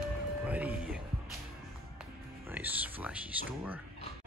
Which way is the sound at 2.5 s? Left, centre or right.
Centre.